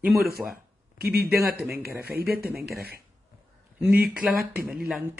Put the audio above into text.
I m'o de fɔ wa? K'i b'i den ka tɛmɛ n kɛrɛfɛ, i bɛ tɛmɛ n kɛrɛfɛ. N'i tilala tɛmɛli la n.